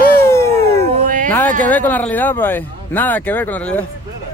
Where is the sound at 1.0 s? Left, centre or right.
Right.